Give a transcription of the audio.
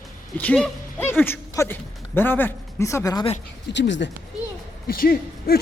2, 3. Hadi beraber. Nisa beraber. İkimiz de. 1, 2, 3.